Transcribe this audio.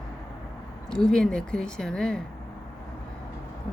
루비앤 레크리에이션을.